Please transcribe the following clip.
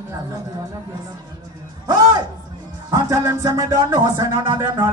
I love you, I love you, I love you, I love you. Hey! And tell them say me don't know, say none of them no.